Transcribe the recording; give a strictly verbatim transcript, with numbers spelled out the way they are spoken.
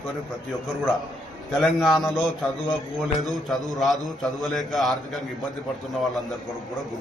ప్రతి ఒక్కరు కూడా తెలంగాణలో చదువుకోలేదు, చదువు రాదు, చదవలేక ఆర్థికంగా ఇబ్బంది పడుతున్న వాళ్ళందరి కొరకు కూడా.